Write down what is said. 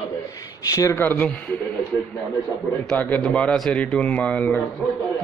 Share कर दूं ताकि दोबारा से रिटर्न।